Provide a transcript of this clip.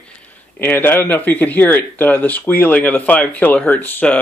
And I don't know if you could hear it, the squealing of the 5 kilohertz